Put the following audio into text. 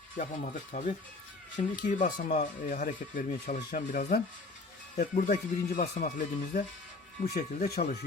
Yapamadık tabi. Şimdi iki basamağa hareket vermeye çalışacağım birazdan. Evet, buradaki birinci basamak ledimiz de bu şekilde çalışıyor.